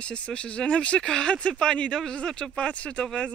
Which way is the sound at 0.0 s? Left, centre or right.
Left.